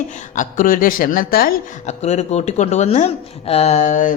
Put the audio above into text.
അക്രൂരുടെ ക്ഷണത്താൽ അക്രൂർ കൂട്ടിക്കൊണ്ടുവന്ന്.